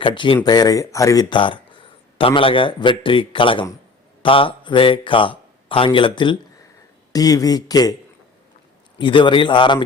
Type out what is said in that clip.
கட்சியின் பெயரை அறிவித்தார். தமிழக வெற்றி கழகம், தவெக, ஆங்கிலத்தில் TVK. இதுவரையில்.